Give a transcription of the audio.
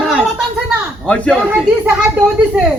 টানছে না। হইছে, হইছে। দিছে, হাত দিছে।